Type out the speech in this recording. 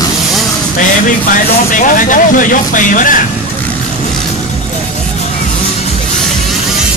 เปวิ่งไปล้มเองอะไรจะช่วยยกเปวะน่ะ